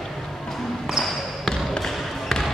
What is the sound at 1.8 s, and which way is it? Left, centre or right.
Basketball bounce, centre.